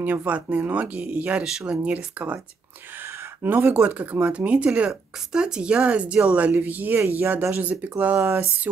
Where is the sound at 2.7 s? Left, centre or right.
Right.